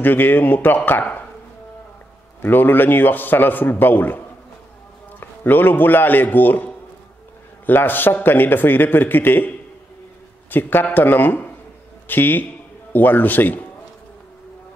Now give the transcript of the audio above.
Jógee mu toqaat, loolu la ñuy wax salasul bawl. Loolu bu laalee góor, la chaque ni dafay répercuter ci kàttanam ci wàllu sëy.